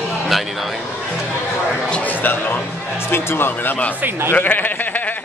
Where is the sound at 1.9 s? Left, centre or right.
Left.